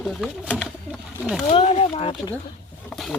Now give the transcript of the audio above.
দে। ওরে বাপ।